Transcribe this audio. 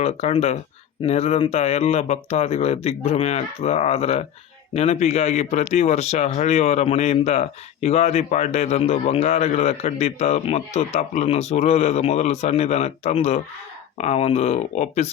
ಕಂಡು ನೆರೆದಂಥ ಎಲ್ಲ ಭಕ್ತಾದಿಗಳ ದಿಗ್ಭ್ರಮೆ ಆಗ್ತದೆ. ಆದ್ರೆ ನೆನಪಿಗಾಗಿ ಪ್ರತಿ ವರ್ಷ ಹಳ್ಳಿಯವರ ಮನೆಯಿಂದ ಯುಗಾದಿ ಪಾಡ್ಯದಂದು ಬಂಗಾರ ಗಿಡದ ಕಡ್ಡಿ ಮತ್ತು ತಪ್ಪಲನ್ನು ಸೂರ್ಯೋದಯದ ಮೊದಲು ಸನ್ನಿಧಾನಕ್ಕೆ ತಂದು ಆ ಒಂದು ಒಪ್ಪಿಸಿ.